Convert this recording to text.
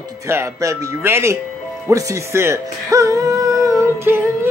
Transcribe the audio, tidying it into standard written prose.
Time, baby. You ready? What did she said? How can